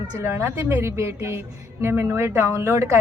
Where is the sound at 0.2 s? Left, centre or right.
Right.